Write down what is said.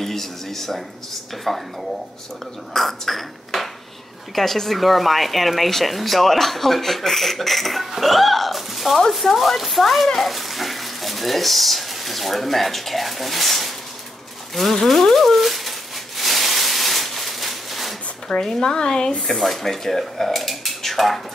He uses these things to find the wall so it doesn't run into it. You guys just ignore my animation going on. I'm so excited. And this is where the magic happens. It's pretty nice. You can make it track.